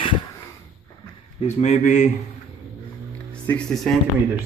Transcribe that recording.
Is maybe 60 centimeters.